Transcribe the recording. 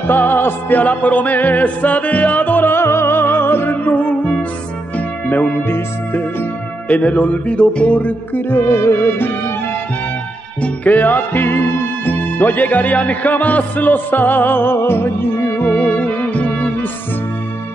Faltaste a la promesa de adorarnos, me hundiste en el olvido por creer que a ti no llegarían jamás los años.